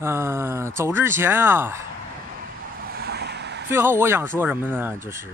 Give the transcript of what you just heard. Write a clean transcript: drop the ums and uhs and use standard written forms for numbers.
走之前啊，最后我想说什么呢？就是。